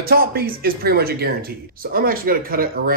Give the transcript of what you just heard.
The top piece is pretty much a guarantee. So I'm actually gonna cut it around.